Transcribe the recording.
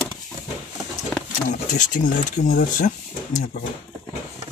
Testing light की मदद से ये पकड़ो।